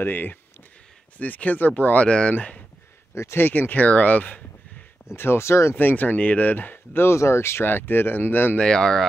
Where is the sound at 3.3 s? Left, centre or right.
Left.